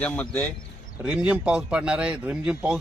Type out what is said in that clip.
राज्यामध्ये रिमझिम पाऊस पडणार आहे. रिमझिम पाऊस.